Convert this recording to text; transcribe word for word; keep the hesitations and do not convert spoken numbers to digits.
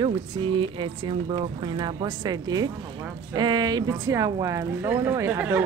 Yòówù tí ẹ ti ń gbọ́ Queen Abọ́sẹ̀dé. Ẹ ibi tí a wà lọ́wọ́lọ́wọ́ yìí, àbẹ̀wò.